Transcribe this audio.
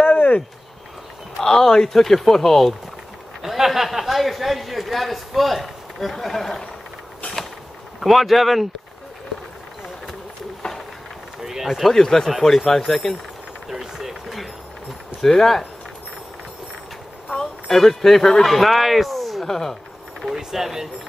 Devin! Oh, he took your foothold. I thought your strategy to grab his foot. Come on, Devin. I told you it was less than 45 seconds. 36 right now. See that? Everett's paying for everything. Nice. 47.